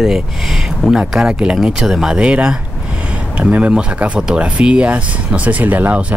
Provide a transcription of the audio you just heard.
De una cara que le han hecho de madera. También vemos acá fotografías. No sé si el de al lado sea.